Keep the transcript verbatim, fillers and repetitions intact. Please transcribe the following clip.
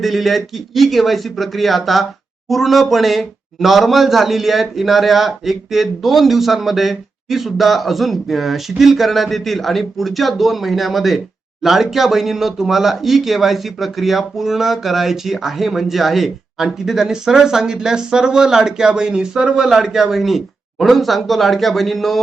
दिलेली आहेत की ई केवायसी प्रक्रिया आता पूर्णपणे नॉर्मल झालेली आहे. येणाऱ्या एक ते दोन दिवसांमध्ये ती सुद्धा अजून शिथिल करण्यात येतील आणि पुढच्या दोन महिन्यामध्ये लाडक्या बहिणींनो तुम्हाला ई केवायसी प्रक्रिया पूर्ण करायची आहे म्हणजे आहे. आणि तिथे त्यांनी सरळ सांगितलंय सर्व लाडक्या बहिणी, सर्व लाडक्या बहिणी, म्हणून सांगतो लाडक्या बहिणींनो.